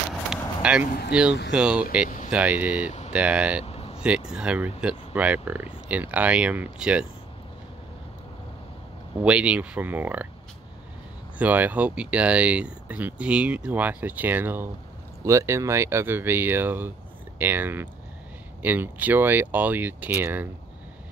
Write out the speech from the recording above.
I'm still so excited that 600 subscribers, and I am just waiting for more. So I hope you guys continue to watch the channel, look in my other videos, and enjoy all you can.